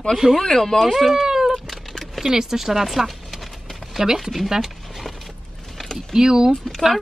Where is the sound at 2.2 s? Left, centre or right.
Centre.